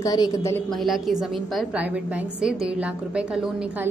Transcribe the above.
कर एक दलित महिला की जमीन पर प्राइवेट बैंक से 1.5 लाख रुपए का लोन निकाल।